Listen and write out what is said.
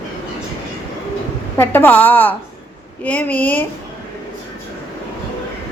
పెట్టవా? ఏమి?